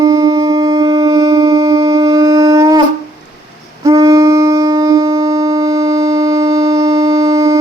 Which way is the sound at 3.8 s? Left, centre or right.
Centre.